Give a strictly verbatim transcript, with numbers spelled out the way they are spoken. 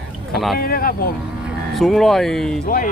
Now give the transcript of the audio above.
ขนาด นี่นะครับผม สูงร้อย ร้อย